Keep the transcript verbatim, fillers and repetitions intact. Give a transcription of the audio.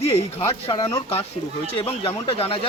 দিয়ে এই ঘাট সারানোর কাজ শুরু হয়েছে এবং যেমনটা জানা যায়।